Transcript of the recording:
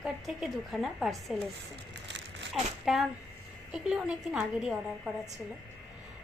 Flipkart থেকে দুখানা parcel এসেছে। একটা এগুলো অনেক দিন আগেরই অর্ডার করা ছিল।